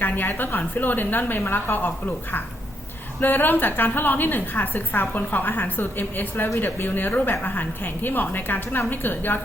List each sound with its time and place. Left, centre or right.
0.0 s a woman's voice: left
3.2 s a woman's voice: left